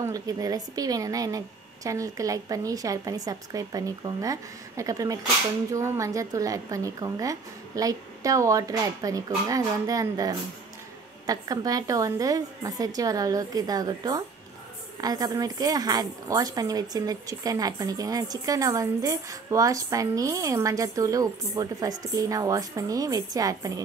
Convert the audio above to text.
உங்களுக்கு இந்த ரெசிபி வேணும்னா என்ன சேனலுக்கு லைக் பண்ணி, ஷேர் பண்ணி, சப்ஸ்கிரைப் பண்ணிக்கோங்க. அதுக்கப்புறமேட்டுக்கு கொஞ்சம் மஞ்சள்தூள் ஆட் பண்ணிக்கோங்க. லைட்டாக வாட்டர் ஆட் பண்ணிக்கோங்க. அது வந்து அந்த டொமேட்டோ வந்து மசிச்சு வர அளவுக்கு இதாகட்டும். அதுக்கப்புறமேட்டுக்கு வாஷ் பண்ணி வச்சிருந்த சிக்கன் ஆட் பண்ணிக்கோங்க. சிக்கனை வந்து வாஷ் பண்ணி மஞ்சள்தூள் உப்பு போட்டு ஃபஸ்ட்டு க்ளீனாக வாஷ் பண்ணி வச்சு ஆட் பண்ணிக்கோங்க.